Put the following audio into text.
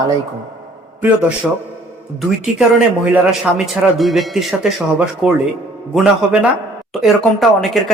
আলাইকুম। প্রিয় দর্শক, দুইটি কারণে মহিলারা স্বামী ছাড়া দুই ব্যক্তির সাথে সহবাস করলে গুনাহ হবে না। তো এরকমটা অনেকের।